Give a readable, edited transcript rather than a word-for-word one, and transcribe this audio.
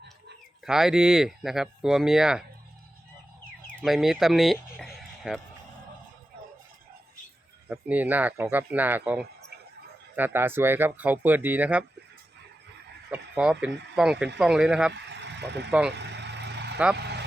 ท้ายดีนะครับ ตัวเมีย ไม่มีตำหนิ ครับ ครับนี่หน้าเขาครับหน้าของ หน้าตาสวยครับ เขาเปิดดีนะครับ กับคอเป็นป้องเป็นป้องเลยนะครับคอเป็นป้อง ครับ